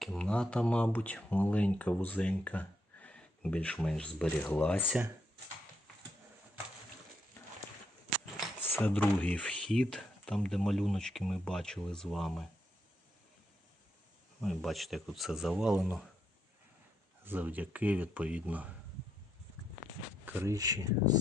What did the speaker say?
Кімната, мабуть, маленька, вузенька, більш-менш зберіглася. Це другий вхід, там, де малюночки ми бачили з вами. Ну і бачите, як тут все завалено. Завдяки, відповідно, криші.